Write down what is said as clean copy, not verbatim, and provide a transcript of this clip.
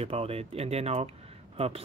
About it, and then I'll